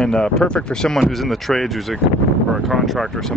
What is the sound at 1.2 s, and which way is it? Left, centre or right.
Speech, centre.